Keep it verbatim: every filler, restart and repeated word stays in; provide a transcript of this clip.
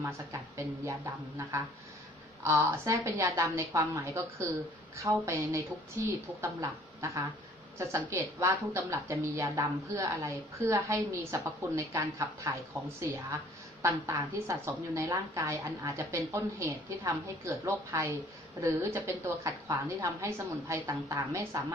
มาสกัดเป็นยาดำนะคะ แทรกเป็นยาดำในความหมายก็คือเข้าไปในทุกที่ทุกตำรับนะคะ จะสังเกตว่าทุกตำรับจะมียาดำเพื่ออะไรเพื่อให้มีสรรพคุณในการขับถ่ายของเสีย ต่างๆที่สะสมอยู่ในร่างกายอันอาจจะเป็นต้นเหตุที่ทำให้เกิดโรคภัยหรือจะเป็นตัวขัดขวางที่ทำให้สมุนไพรต่างๆไม่สามารถ